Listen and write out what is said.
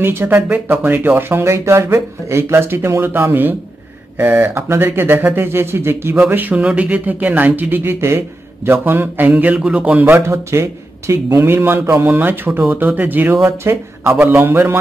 নিচে থাকবে, তখন এটি অসংজ্ঞায়িত আসবে। এই ক্লাসটিতে মূলত আমি আপনাদেরকে দেখাতে চেয়েছি যে কিভাবে 0 ডিগ্রি থেকে 90 ডিগ্রিতে যখন অ্যাঙ্গেলগুলো কনভার্ট হচ্ছে, ঠিক ভূমির মান ক্রমান্বয়ে ছোট হতে হতে জিরো হচ্ছে, আবার লম্বের মান।